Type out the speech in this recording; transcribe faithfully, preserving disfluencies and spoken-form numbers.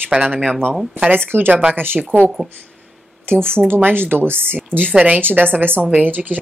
Espalhar na minha mão. Parece que o de abacaxi e coco tem um fundo mais doce. Diferente dessa versão verde que